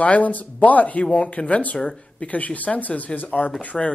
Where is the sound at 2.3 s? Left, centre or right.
Left.